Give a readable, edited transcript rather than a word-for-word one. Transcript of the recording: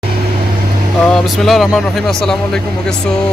بسم اللہ الرحمن الرحیم۔ السلام علیکم۔ Okay, so.